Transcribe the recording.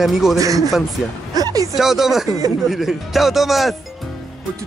Amigo de la infancia. Chao, Tomás. Chao, Tomás.